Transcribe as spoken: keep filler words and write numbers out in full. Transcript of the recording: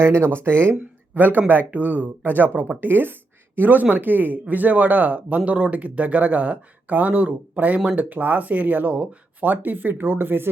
అండి, నమస్తే. Welcome back to Raza Properties. ఈరోజు మనకి విజయవాడ బందర్ రోడ్డుకి దగ్గరగా కానూరు prime and class ఏరియాలో forty feet road facing.